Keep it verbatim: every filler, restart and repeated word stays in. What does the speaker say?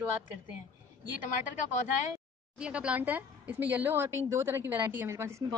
शुरुआत करते हैं। ये टमाटर का पौधा है, ये का प्लांट है। इसमें येलो और पिंक दो तरह की वैरायटी है मेरे पास। इसमें।